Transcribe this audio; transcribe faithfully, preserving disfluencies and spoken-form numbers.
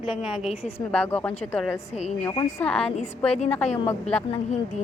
Lang nga guys is may bago akong tutorial sa inyo kung saan is pwede na kayong mag-block ng hindi.